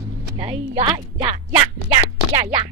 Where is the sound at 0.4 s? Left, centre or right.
Right.